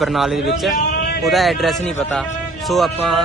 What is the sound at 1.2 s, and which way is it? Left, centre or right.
Speech, centre.